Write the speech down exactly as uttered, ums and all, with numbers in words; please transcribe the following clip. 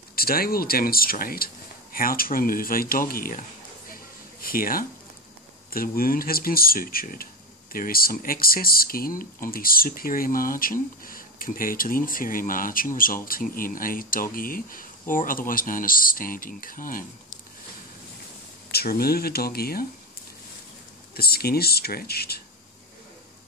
Today we'll demonstrate how to remove a dog ear. Here, the wound has been sutured. There is some excess skin on the superior margin compared to the inferior margin, resulting in a dog ear, or otherwise known as a standing comb. To remove a dog ear, the skin is stretched.